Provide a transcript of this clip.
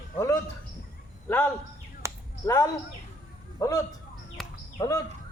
হলুদ, লাল, লাল, হলুদ, হলুদ।